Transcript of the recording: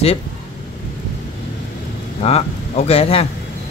Ship. Đó, ok hết ha.